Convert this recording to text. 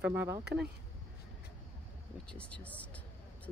From our balcony, which is just